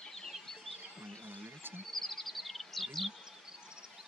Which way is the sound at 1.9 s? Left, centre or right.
Centre.